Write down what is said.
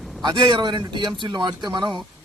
అదే 22 టీఎంసీలను వాడితే మనం